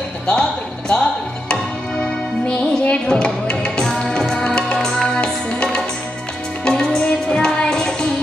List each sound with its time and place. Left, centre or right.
0.3 s basketball bounce: centre
2.8 s music: left